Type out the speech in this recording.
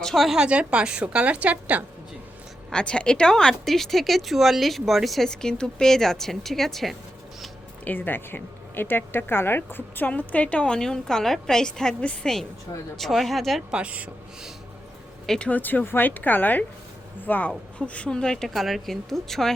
6500। Colour চারটা। জি। আচ্ছা, এটাও 38 থেকে 44 বডি সাইজ কিন্তু পেয়ে যাচ্ছেন, ঠিক আছে? এই যে দেখেন, এটা একটা কালার খুব চমৎকার, এটা onion colour, price থাকবে সেম 6500। এটা হচ্ছে white colour, wow, খুব সুন্দর একটা কালার কিন্তু, ছয়।